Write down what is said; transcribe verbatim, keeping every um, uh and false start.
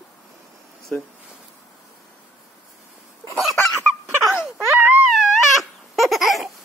Все.